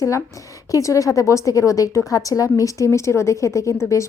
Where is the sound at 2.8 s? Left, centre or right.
Left.